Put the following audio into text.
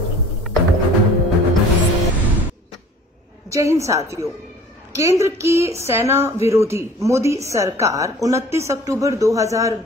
जय हिंद साथियों, केंद्र की सेना विरोधी मोदी सरकार 29 अक्टूबर 2000।